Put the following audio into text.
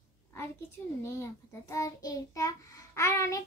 আর কিছু নেই আপাতত। আর এটা আর অনেক।